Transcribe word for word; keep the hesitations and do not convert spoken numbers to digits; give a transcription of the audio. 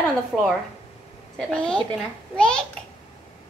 On the floor. Saya tak gigitin ya. Wake.